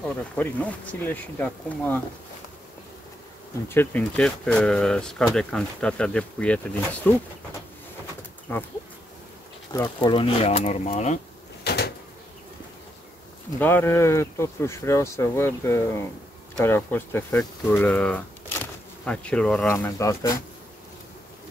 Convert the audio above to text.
Au răcorit nopțile și de acum încet, încet scade cantitatea de puiete din stup la colonia normală. Dar totuși vreau să văd care a fost efectul acelor rame date.